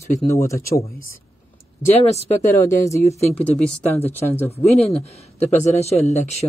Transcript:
With no other choice. Dear respected audience, do you think Peter Obi stands a chance of winning the presidential election?